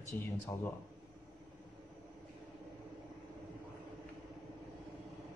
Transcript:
进行操作。